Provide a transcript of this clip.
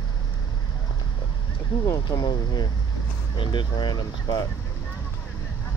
Who gonna come over here in this random spot?